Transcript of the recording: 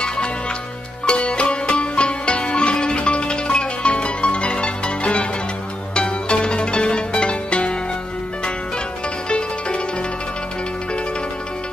(no speech)